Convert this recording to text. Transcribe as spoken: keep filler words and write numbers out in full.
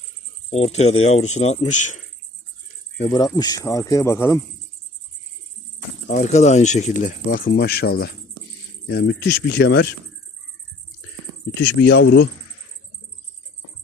Ortaya da yavrusunu atmış ve bırakmış. Arkaya bakalım. Arka da aynı şekilde. Bakın maşallah. Yani müthiş bir kemer. Müthiş bir yavru.